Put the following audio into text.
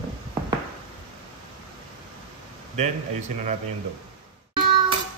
Then, ayusin na natin yung dough.